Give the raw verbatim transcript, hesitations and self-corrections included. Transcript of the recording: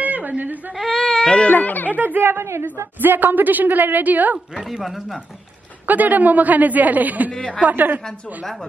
भन्नुहोस् त। ल, यता जिया पनि हेर्नुहोस् त। जिया कम्पिटिसनको लागि रेडी हो? रेडी भन्नुहोस् न। कतिवटा मोमो खाने जियाले? मैले आधी खान्छु होला।